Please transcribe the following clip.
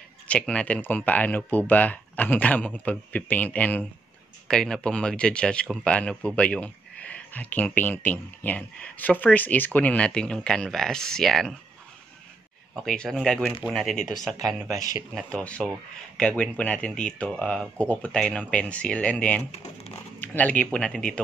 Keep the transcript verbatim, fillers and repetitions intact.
Check natin kung paano po ba ang tamang pagpipaint and kayo na pong magja-judge kung paano po ba yung aking painting. Yan. So first is kunin natin yung canvas. Yan. Okay, so anong gagawin po natin dito sa canvas sheet na to? So gagawin po natin dito, uh, kukuha po tayo ng pencil and then lalagay po natin dito.